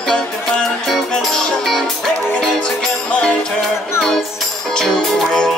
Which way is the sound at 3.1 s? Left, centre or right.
Centre.